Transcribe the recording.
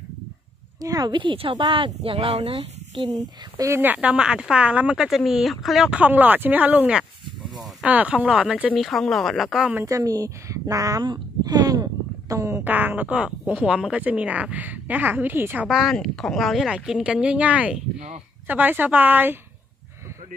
นี่ค่ะวิถีชาวบ้านอย่างเรานะ กินไปเนี่ยเรามาอัดฟางแล้วมันก็จะมีเขาเรียกว่าคลองหลอดใช่ไหมคะลุงเนี่ย คลองหลอดมันจะมีคลองหลอด แล้วก็มันจะมีน้ำแห้งตรงกลางแล้วก็หัวมันก็จะมีน้ำเนี่ยค่ะ วิถีชาวบ้านของเราเนี่ยแหละกินกันง่าย ๆ สบายๆ